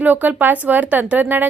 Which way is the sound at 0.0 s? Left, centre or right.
Right.